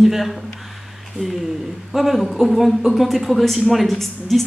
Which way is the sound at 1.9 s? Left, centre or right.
Centre.